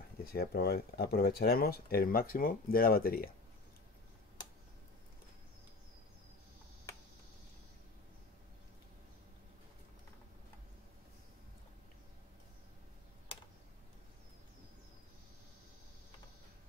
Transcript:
Y así aprovecharemos el máximo de la batería.